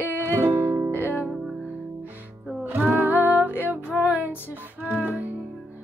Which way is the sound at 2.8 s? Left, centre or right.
Right.